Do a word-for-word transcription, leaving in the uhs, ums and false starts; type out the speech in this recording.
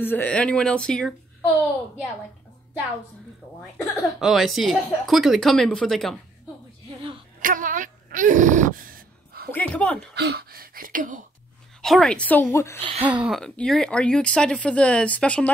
Is anyone else here? Oh, yeah, like a thousand people line. Oh, I see. Quickly, come in before they come. Oh, yeah. Come on. Okay, come on. Let's go. All right, so uh, you're are you excited for the special night?